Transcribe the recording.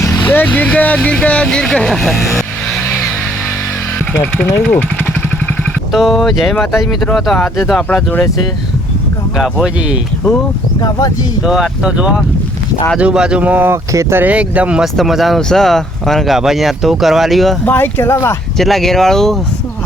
એ ગીર ગયા, ગીર ગયા, ગીર ગયા. કરતું નહીં ગયું. તો જય માતાજી મિત્રો. તો આજે તો આપણા જોડે છે ગાભોજી. હું ગાભાજી. તો આજ તો જો આજુબાજુમાં ખેતર એકદમ મસ્ત મજાનું છે અને ગાભાજી આજ તો કરવા લ્યો. બાઈક ચલાવવા. કેટલા ઘેરવાળું?